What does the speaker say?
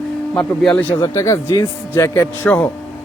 মাত্র 42,000 টাকা, jeans jacket সহ।